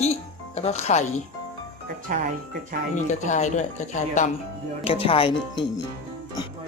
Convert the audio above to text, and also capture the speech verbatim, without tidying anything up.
แล้วก็ไข่ กระชายกระชาย มีกระชายด้วยกระชายตำกระชายนี่นี่นี่